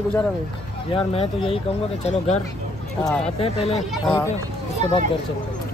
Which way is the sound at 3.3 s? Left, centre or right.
Centre.